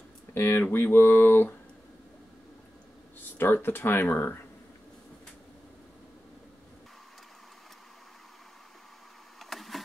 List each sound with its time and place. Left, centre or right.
0.3 s speech: left
3.2 s speech: left
9.4 s a sound: centre